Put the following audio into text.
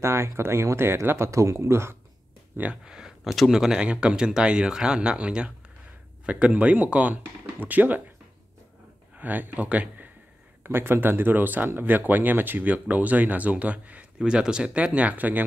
Tai, còn anh em có thể lắp vào thùng cũng được nhá. Nói chung là con này anh em cầm trên tay thì nó khá là nặng đấy nhá. Phải cân mấy một con, một chiếc ấy. Đấy, ok. Cái mạch phân tần thì tôi đấu sẵn, việc của anh em là chỉ việc đấu dây là dùng thôi. Thì bây giờ tôi sẽ test nhạc cho anh em.